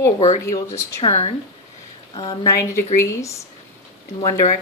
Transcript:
Forward, he will just turn 90 degrees in one direction.